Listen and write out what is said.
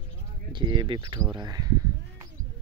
जी ये भी पठोरा है।